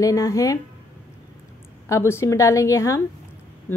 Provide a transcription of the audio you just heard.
लेना है। अब उसी में डालेंगे हम।